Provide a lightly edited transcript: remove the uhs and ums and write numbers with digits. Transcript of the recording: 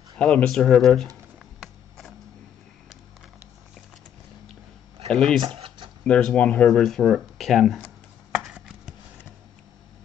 Hello, Mr. Herbert. At least there's one Herbert for Ken.